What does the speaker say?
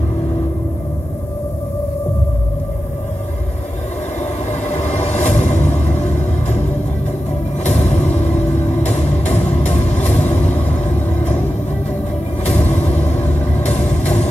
(no speech)